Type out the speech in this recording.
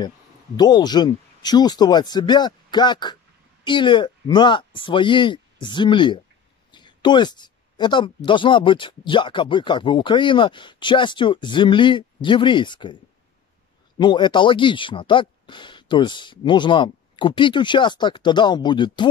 Должен чувствовать себя как или на своей земле. То есть это должна быть якобы как бы Украина частью земли еврейской. Ну, это логично, так? То есть нужно купить участок, тогда он будет твой.